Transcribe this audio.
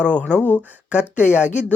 ಆರೋಹಣವು ಕತ್ತೆಯಾಗಿದ್ದು.